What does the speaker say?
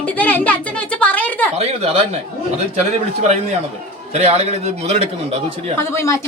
എന്റെ അച്ഛനെ വെച്ച് പറയരുത്. പറയരുത്, അതന്നെ. അത് ചിലരെ വിളിച്ച് പറയുന്നതാണത്. ചില ആളുകൾ ഇത് മുതലെടുക്കുന്നുണ്ട്, അത് ശരിയാണ്. അത് പോയി മാറ്റി.